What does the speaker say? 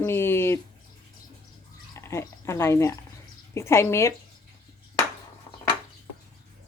มี อะไรเนี่ยพริกไทยเม็ด